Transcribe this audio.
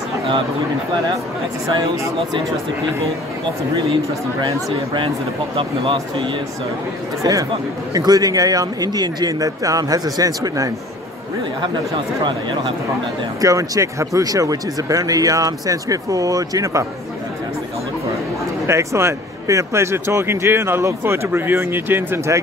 But we've been flat out, lots of sales, lots of interesting people, lots of really interesting brands here, brands that have popped up in the last 2 years, so it's lots of fun. Including a Indian gin that has a Sanskrit name. Really? I haven't had a chance to try that yet. I'll have to hunt that down. Go and check Hapusha, which is apparently Sanskrit for juniper. Fantastic. I'll look for it. Excellent. Been a pleasure talking to you, and I look forward to reviewing your gins and tagging.